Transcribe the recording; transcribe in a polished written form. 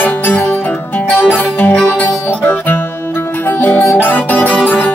(no speech)